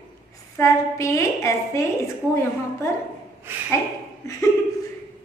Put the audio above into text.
Sir पे ऐसे इसको यहाँ पर, राइट।